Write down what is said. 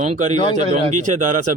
ઢોંગ કરી રહ્યા છે, ઢોંગી છે ધારાસભ્ય.